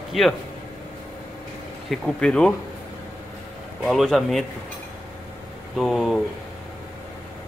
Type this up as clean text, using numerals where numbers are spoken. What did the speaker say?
Aqui, ó. Recuperou o alojamento do.